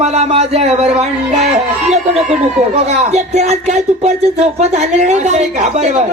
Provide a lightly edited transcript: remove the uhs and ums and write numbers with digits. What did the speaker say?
मला माझ्या बरवांड. नको नको नको. नको का? एक तर आज काय दुपारच्या झोपा झालेलं नाही. असं आहे का? बरं.